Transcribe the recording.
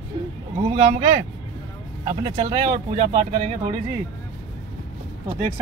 घूम घाम के अपने चल रहे हैं और पूजा पाठ करेंगे थोड़ी सी। तो देख।